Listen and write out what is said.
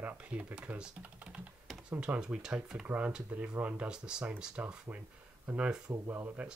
Up here, because sometimes we take for granted that everyone does the same stuff when I know full well that that's